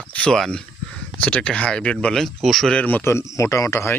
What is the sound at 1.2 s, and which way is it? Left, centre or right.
Speech, left.